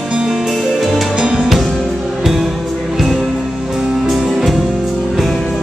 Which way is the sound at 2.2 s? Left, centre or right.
Centre.